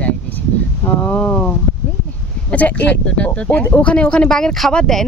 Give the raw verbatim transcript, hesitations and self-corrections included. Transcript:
ও আচ্ছা, ওখানে ওখানে বাঘের খাবার দেয়?